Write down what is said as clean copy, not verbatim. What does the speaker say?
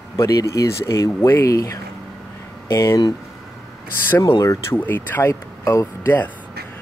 But it is a way and similar to a type of death.